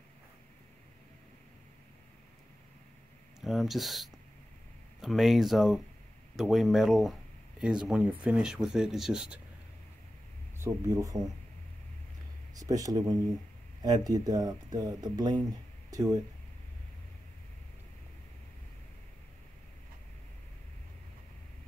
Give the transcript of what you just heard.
I'm just amazed of the way metal is when you're finished with it. It's just so beautiful, especially when you add the bling to it.